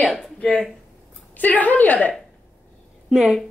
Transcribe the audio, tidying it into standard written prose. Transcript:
Okej. Ser du hur han gör det? Nej.